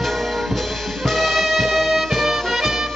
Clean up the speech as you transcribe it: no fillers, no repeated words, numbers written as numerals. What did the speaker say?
(no speech)